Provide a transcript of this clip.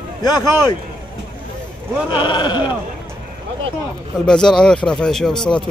يا أخوي وين راح البازار على الخرافة يا شباب، الصلاة.